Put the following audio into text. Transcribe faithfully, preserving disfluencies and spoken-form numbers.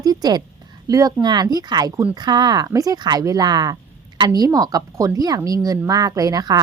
ที่ เจ็ด เลือกงานที่ขายคุณค่าไม่ใช่ขายเวลา อันนี้เหมาะกับคนที่อยากมีเงินมากเลยนะคะ